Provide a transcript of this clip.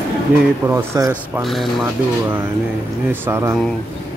Ini proses panen madu. Nah, ini sarang.